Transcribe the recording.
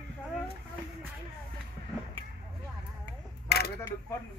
Người ta đựng phân.